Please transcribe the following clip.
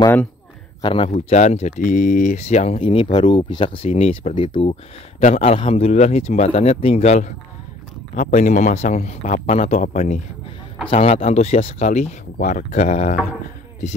Cuman karena hujan jadi siang ini baru bisa ke sini seperti itu. Dan alhamdulillah nih jembatannya tinggal apa ini, memasang papan atau apa nih. Sangat antusias sekali warga di sini.